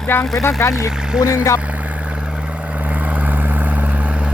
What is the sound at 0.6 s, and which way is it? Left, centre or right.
Speech, left.